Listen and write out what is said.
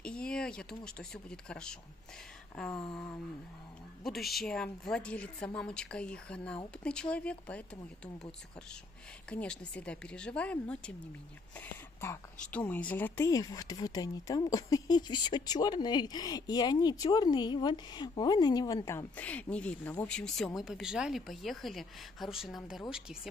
И я думаю, что все будет хорошо. Будущая владелица, мамочка их, она опытный человек, поэтому, я думаю, будет все хорошо. Конечно, всегда переживаем, но тем не менее. Так, что мои золотые, вот они там, все черные, и они черные, и вон они вон там, не видно. В общем, все, мы побежали, поехали, хорошей нам дорожки, всем.